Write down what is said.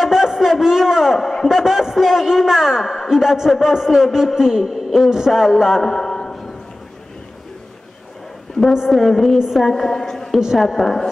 Bosne bilo, da Bosne ima i da će Bosne biti, inšallah. Bosna je vrisak i šapa.